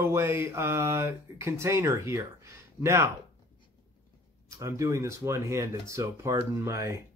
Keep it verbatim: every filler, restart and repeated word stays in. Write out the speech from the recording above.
Throwaway uh, container here. Now, I'm doing this one-handed, so pardon my